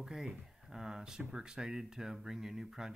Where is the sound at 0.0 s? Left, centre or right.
Centre.